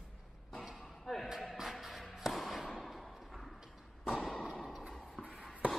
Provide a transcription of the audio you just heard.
Allez.